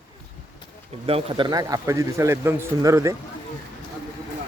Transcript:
एकदम खतरनाक. आप्पाजी दिसायला एकदम सुंदर होते.